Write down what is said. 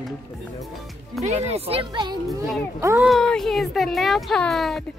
Oh, here's the leopard.